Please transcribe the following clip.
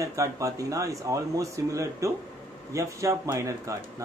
Chord பார்த்தீங்கன்னா is almost similar to F sharp minor chord.